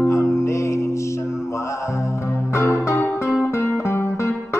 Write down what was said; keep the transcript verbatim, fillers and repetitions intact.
I'm nationwide.